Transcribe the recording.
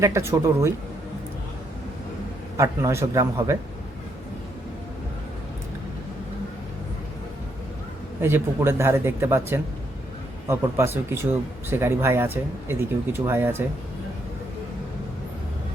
একটা ছোট রুই, 800-900 গ্রাম হবে। এই যে পুকুরের ধারে দেখতে পাচ্ছেন, অপর পাশেও কিছু শিকারি ভাই আছে, এদিকেও কিছু ভাই আছে।